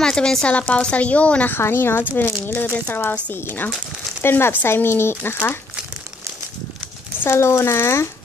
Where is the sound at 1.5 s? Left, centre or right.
Left.